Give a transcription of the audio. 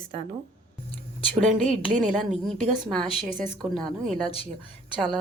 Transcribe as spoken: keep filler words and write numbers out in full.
చూడండి, ఇడ్లీని ఇలా నీట్గా స్మాష్ చేసేసుకున్నాను. ఇలా చాలా.